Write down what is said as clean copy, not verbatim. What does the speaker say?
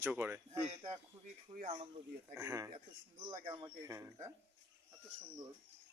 করে। হ্যাঁ, এটা খুবই খুবই আনন্দ দিয়ে থাকে। এত সুন্দর লাগে আমাকে এই ফুলটা, এত সুন্দর।